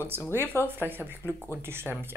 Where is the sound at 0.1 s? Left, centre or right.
Right.